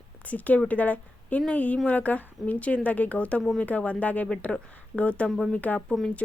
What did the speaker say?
ಸಿಕ್ಕೇ ಬಿಟ್ಟಿದ್ದಾಳೆ. ಇನ್ನು ಈ ಮೂಲಕ ಮಿಂಚಿನಿಂದಾಗಿ ಗೌತಮ್ ಭೂಮಿಕಾ ಒಂದಾಗೇ ಬಿಟ್ಟರು. ಗೌತಮ್ ಭೂಮಿಕಾ, ಅಪ್ಪು ಮಿಂಚು.